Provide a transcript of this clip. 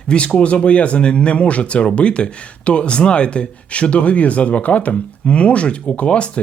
Військовозобов'язаний не може це робити, то знайте, що договір з адвокатом можуть укласти.